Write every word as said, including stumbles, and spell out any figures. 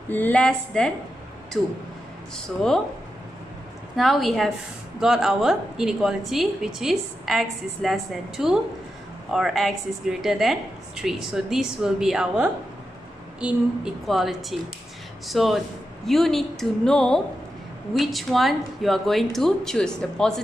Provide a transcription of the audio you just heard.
less than two. So now we have got our inequality, which is x is less than two or x is greater than three. So this will be our inequality. So you need to know which one you are going to choose, the positive.